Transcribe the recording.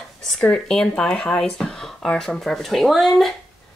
Skirt and thigh highs are from Forever 21.